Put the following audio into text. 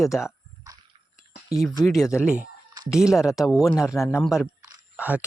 ಈ ವಿಡಿಯೋದಲ್ಲಿ ಡೀಲರ್ ಅಥವಾ ಓನರ್ನ ನಂಬರ್ ಹಾಕಿ.